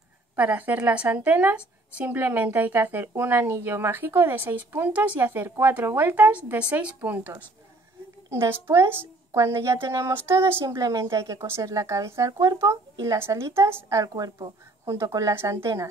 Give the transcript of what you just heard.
Para hacer las antenas simplemente hay que hacer un anillo mágico de 6 puntos y hacer 4 vueltas de 6 puntos. Después, cuando ya tenemos todo, simplemente hay que coser la cabeza al cuerpo y las alitas al cuerpo, junto con las antenas.